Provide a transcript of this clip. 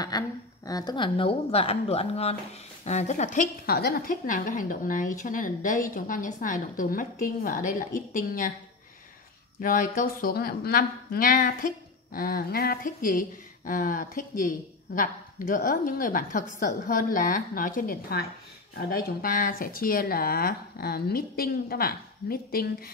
Ăn, tức là nấu và ăn đồ ăn ngon. Rất là thích, họ rất là thích làm cái hành động này, cho nên ở đây chúng ta nhớ xài động từ making và ở đây là eating nha. Rồi câu số 5, Nga thích gì? Thích gì? Gặp gỡ những người bạn thật sự hơn là nói trên điện thoại. Ở đây chúng ta sẽ chia là meeting các bạn, meeting.